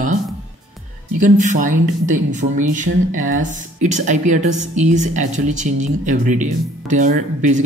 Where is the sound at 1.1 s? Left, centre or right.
Right.